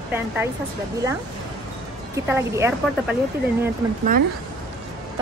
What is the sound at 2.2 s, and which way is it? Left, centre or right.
Speech, centre.